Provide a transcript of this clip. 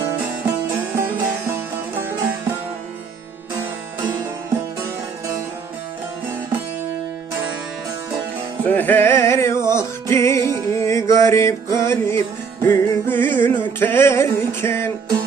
Seher vakti garip garip bülbül öterken.